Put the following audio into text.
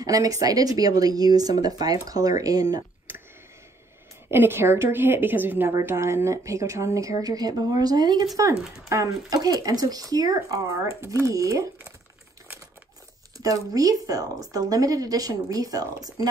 And I'm excited to be able to use some of the 5 color in a character kit because we've never done Peikko-chan in a character kit before, so I think it's fun. Okay, and so here are the refills, the limited edition refills.